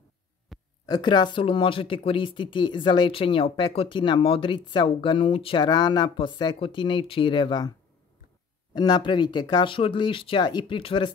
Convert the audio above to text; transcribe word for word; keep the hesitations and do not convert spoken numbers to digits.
Krasulu možete koristiti za lečenje opekotina, modrica, uganuća, rana, posekotina i čireva. Napravite kašu od lišća i pričvrstite.